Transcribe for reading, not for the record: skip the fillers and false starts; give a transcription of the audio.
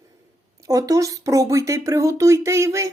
Отож, спробуйте й приготуйте і ви.